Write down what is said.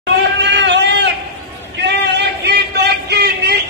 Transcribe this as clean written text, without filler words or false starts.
Και όχι το κυνήγι.